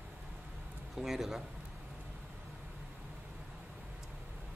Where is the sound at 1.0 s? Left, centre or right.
Centre.